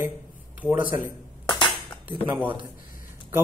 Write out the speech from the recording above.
थोड़ा सा ले, इतना बहुत है।